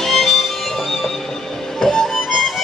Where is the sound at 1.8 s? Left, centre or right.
Centre.